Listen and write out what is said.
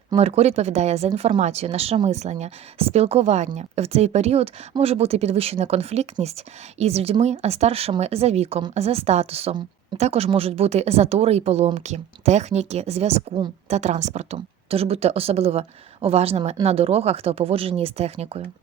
Меркурій відповідає за інформацію, наше мислення, спілкування. В цей період може бути підвищена конфліктність із людьми старшими за віком, за статусом. Також можуть бути затори і поломки техніки, зв'язку та транспорту. Тож будьте особливо уважними на дорогах та у поводженні з технікою.